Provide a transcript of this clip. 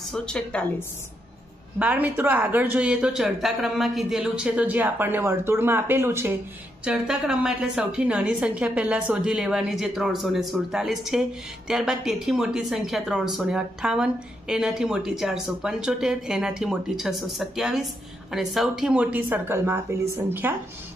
846. બાળ મિત્રો, આગળ જોઈએ તો ચડતા ક્રમમાં કીધેલું છે, તો જે આપણને વર્તુળમાં આપેલું છે ચડતા ક્રમમાં, એટલે સૌથી નાની સંખ્યા પહેલાં શોધી લેવાની, જે 347 છે. ત્યારબાદ તેથી મોટી સંખ્યા 358, એનાથી મોટી 475, એનાથી મોટી 627 અને સૌથી મોટી સર્કલમાં આપેલી સંખ્યા.